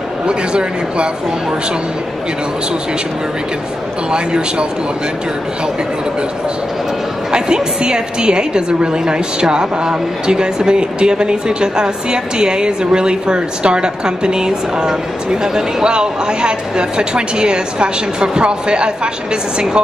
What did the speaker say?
Is there any platform or some, association where we can align yourself to a mentor to help you grow the business? I think CFDA does a really nice job. Do you guys have any? Do you have any suggestions? CFDA is a really for startup companies. Do you have any? Well, I had for 20 years Fashion for Profit, Fashion Business Incorporated.